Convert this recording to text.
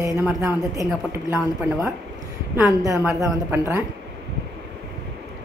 இந்த மாதிரி தான் வந்து தேங்காய் போட்டு இப்படிலாம் வந்து பண்ணுவாள். நான் அந்த மாதிரி தான் வந்து பண்ணுறேன்.